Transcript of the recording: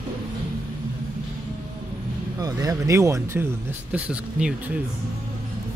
Oh, they have a new one too. This is new too.